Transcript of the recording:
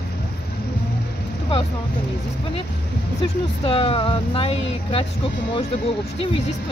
Това е основното ни изискване. Всъщност, най-кратичко, ако може да го обобщим, изискване